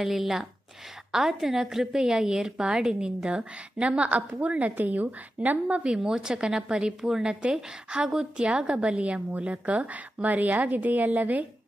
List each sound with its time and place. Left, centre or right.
0.0 s a woman's voice: centre; by 5.8 s right
5.9 s a woman's voice: centre; by 11.4 s right